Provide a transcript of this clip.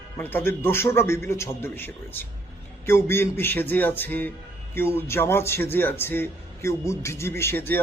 মানে তাদের দোসররা বিভিন্ন ছদ্মবেশে রয়েছে। কেউ বিএনপি সেজে আছে, কেউ জামাত সেজে আছে, কেউ বুদ্ধিজীবী সেজে।